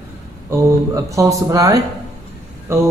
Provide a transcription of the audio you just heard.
Power supply.